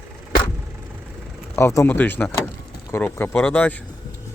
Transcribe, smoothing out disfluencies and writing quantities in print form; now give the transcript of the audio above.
Автоматична коробка передач.